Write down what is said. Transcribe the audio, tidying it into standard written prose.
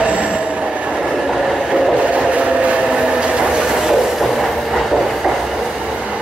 (no speech)